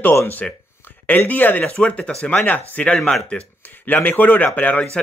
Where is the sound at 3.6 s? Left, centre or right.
Left.